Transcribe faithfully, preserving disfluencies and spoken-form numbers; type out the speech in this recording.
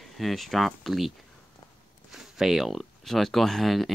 Catastrophically failed. So let's go ahead.